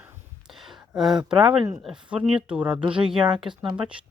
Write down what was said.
Правильна фурнітура, дуже якісна, бачите?